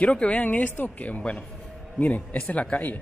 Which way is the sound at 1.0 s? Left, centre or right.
Left.